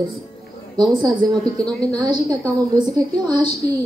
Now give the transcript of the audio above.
Vamos fazer uma pequena homenagem e cantar uma música que eu acho que